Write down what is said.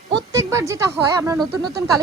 প্রত্যেকবার যেটা হয়, আমরা নতুন নতুন।